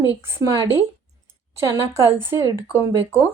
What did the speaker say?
Mix ಮಾಡಿ ಚೆನ್ನಾಗಿ ಕಲಸಿ ಇಟ್ಕೊಬೇಕು.